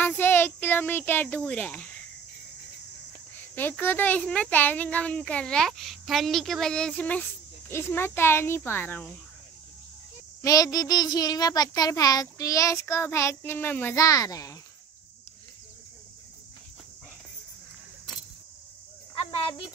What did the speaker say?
यहाँ से 1 किलोमीटर दूर है। मेरे को तो इसमें तैरने का मन कर रहा है, ठंडी की वजह से मैं इसमें तैर नहीं पा रहा हूँ। मेरी दीदी झील में पत्थर फेंक रही है, इसको फेंकने में मजा आ रहा है। अब मैं भी।